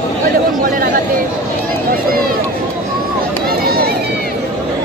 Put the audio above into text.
ওই দেখুন বলের আঘাতে।